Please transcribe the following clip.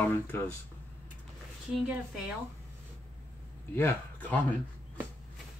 Because Can you get a fail? Yeah, common.